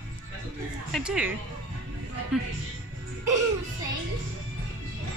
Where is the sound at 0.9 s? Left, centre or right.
Centre.